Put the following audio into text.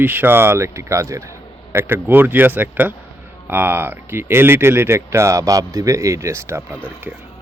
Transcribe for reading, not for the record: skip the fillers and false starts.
বিশাল একটি কাজের একটা গর্জিয়াস একটা কি এলিট এলিট একটা ভাব দিবে এই ড্রেসটা আপনাদেরকে।